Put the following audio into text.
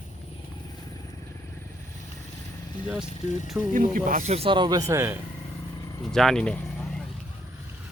Just two. কিন্তু কি বাঁশের চারাও বেছে? জানি না।